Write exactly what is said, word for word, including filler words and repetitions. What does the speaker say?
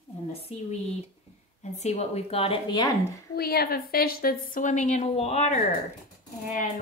and the seaweed and see what we've got at the end. We have a fish that's swimming in water, and